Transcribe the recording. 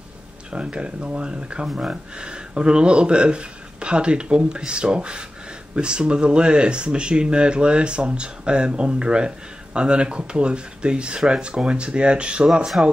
Try and get it in the line of the camera. I've done a little bit of padded bumpy stuff with some of the lace, the machine made lace on under it, and then a couple of these threads going to the edge. So that's how